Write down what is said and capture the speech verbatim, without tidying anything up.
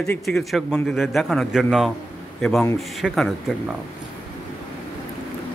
চিকিৎসক বন্ধুদের দেখানোর জন্য এবং শেখানোর জন্য।